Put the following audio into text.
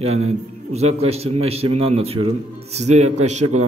Yani uzaklaştırma işlemini anlatıyorum. Size yaklaşacak olan